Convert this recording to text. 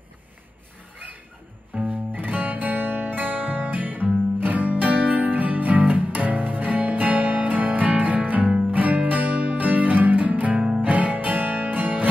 (no speech)